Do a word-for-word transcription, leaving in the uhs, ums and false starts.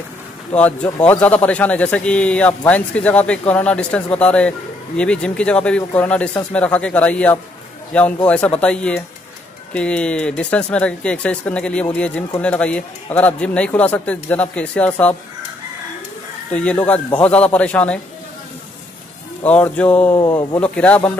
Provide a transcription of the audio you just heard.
तो आज जो बहुत ज़्यादा परेशान है। जैसे कि आप वाइन्स की जगह पे कोरोना डिस्टेंस बता रहे हैं, ये भी जिम की जगह पे भी कोरोना डिस्टेंस में रखा के कराइए आप, या उनको ऐसा बताइए कि डिस्टेंस में रख के एक्सरसाइज करने के लिए बोलिए, जिम खोलने लगाइए। अगर आप जिम नहीं खुला सकते जनाब के सी आर साहब, तो ये लोग आज बहुत ज़्यादा परेशान हैं। और जो वो लोग किराया बन।